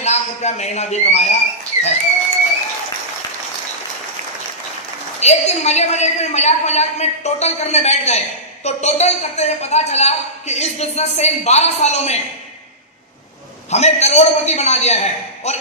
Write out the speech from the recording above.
लाख रुपया महीना भी कमाया है। एक दिन मजे मजे में मजाक मजाक में टोटल करने बैठ गए, तो टोटल करते हुए पता चला कि इस बिजनेस से इन 12 सालों में हमें करोड़पति बना दिया है। और।